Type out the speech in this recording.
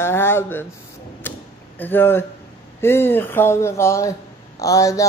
Happen. So he's coming on.